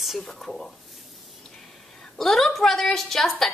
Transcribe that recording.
Super cool. Little brother is just a